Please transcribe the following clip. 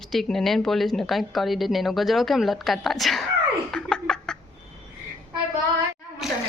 Lipstick ને nail polish ને કંઈક કરી દે ને એનો ગજરો કેમ લટકાત પાછા? Bye bye. હું તને.